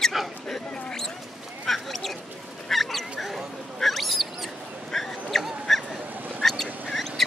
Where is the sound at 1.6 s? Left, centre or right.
Centre.